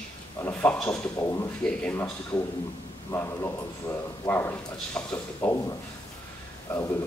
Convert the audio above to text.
And I fucked off to Bournemouth, yet again, must have caused Mum a lot of worry. I just fucked off to Bournemouth with a